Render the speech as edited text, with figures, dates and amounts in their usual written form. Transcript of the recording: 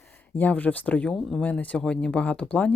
Я вже в строю, у мене сьогодні багато планів.